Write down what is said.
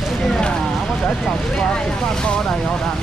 啊，我就爱找一寡100块来予人。